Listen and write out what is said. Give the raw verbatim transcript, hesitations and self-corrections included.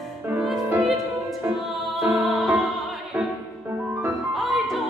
At feeding time, I don't.